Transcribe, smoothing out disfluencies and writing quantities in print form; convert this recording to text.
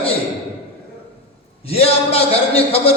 જે આપણા ઘરની ખબર.